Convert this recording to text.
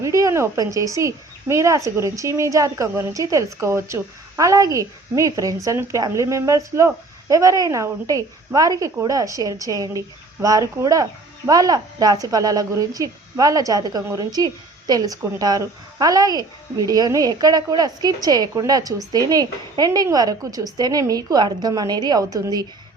వీడియోను ఓపెన్ చేసి మీ రాశి గురించి, మీ జాతకం గురించి తెలుసుకోవచ్చు. అలాగే మీ friends and family మెంబర్స్లో ఎవరైనా ఉంటే వారికి కూడా షేర్ చేయండి. వారు కూడా వాళ్ళ రాశి ఫలాల గురించి, వాళ్ళ జాతకం గురించి తెలుసుకుంటారు. అలాగే వీడియోను ఎక్కడ కూడా స్కిప్ చేయకుండా చూస్తేనే, ఎండింగ్ వరకు చూస్తేనే మీకు అర్థం అనేది అవుతుంది.